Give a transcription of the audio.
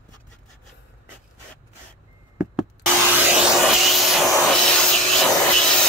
(no speech)